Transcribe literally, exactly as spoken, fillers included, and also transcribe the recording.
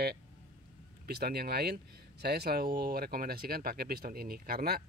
Piston yang lain. Saya selalu rekomendasikan pakai piston ini karena